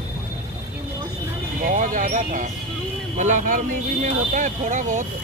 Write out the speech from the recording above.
Emotional बहुत ज़्यादा था, मतलब हर मूवी में होता है थोड़ा बहुत।